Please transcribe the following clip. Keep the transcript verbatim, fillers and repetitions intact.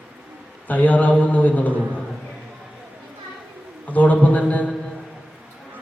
തയ്യാറാവുന്നു എന്നുള്ളതുകൊണ്ടാണ്. അതോടൊപ്പം തന്നെ.